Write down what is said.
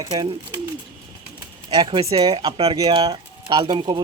দেখেন, এক হয়েছে আপনার গিয়া কালদম কবুতর।